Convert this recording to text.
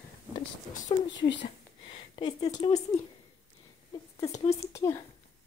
Das ist so eine Süße. Da ist das Lucy. Das ist das Lucy-Tier.